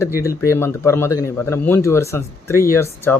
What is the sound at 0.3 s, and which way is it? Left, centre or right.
Speech, centre.